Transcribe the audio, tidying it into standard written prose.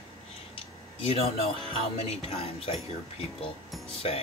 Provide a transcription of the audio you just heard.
You don't know how many times I hear people say,